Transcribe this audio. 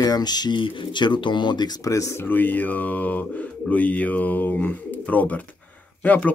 Am și cerut-o în mod expres lui Robert. Mi-a plăcut.